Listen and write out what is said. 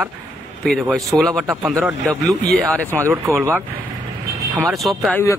तो ये देखो भाई 16/15 WEAR Samaj road Karol Bagh. हमारे शॉप पे आई हुई है।